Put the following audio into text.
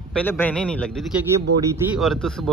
पहले बहने नहीं लगती थी क्योंकि ये बॉडी थी और तो।